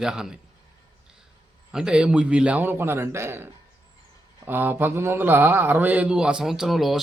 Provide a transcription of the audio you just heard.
దేహాన్ని. అంటే వీళ్ళు ఏమనుకున్నారంటే 1965 ఆ సంవత్సరంలో.